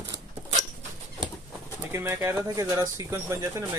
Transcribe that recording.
लेकिन मैं कह रहा था कि ज़रा सीक्वेंस बन जाते ना। मैं।